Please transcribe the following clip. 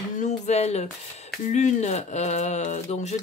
Nouvelle lune, donc je